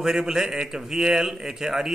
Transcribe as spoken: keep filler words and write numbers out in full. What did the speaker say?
Variable है, एक V L, एक है आर।